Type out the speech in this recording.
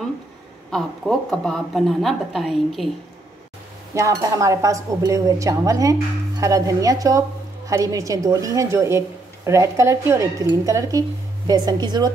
हम आपको कबाब बनाना बताएंगे। यहाँ पर हमारे पास उबले हुए चावल हैं, हरा धनिया चॉप, हरी मिर्चें दो ली हैं, जो एक रेड कलर की और एक ग्रीन कलर की। बेसन की ज़रूरत।